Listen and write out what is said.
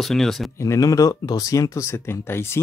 Unidos, en el número 275.